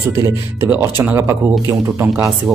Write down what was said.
ଆସୁଥିଲେ, ତେବେ ଅର୍ଚ୍ଚନାଙ୍କ ପାଖକୁ କେଉଁଠୁ ଟଙ୍କା ଆସିବ?